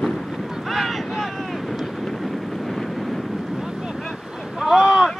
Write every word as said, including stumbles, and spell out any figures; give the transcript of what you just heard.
On!